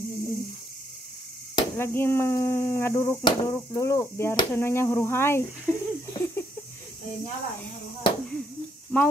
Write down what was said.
Lagi mengaduruk-ngaduruk dulu biar sononya huruhai. Nyala ya, ruhai. Mau.